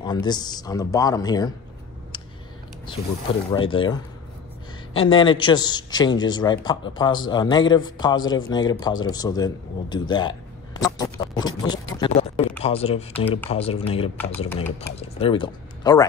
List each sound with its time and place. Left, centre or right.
0.0 s speech: centre
3.5 s speech: centre
12.0 s a sound: centre
12.6 s speech: centre